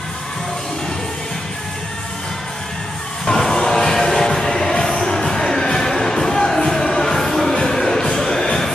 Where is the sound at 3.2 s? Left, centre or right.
Centre.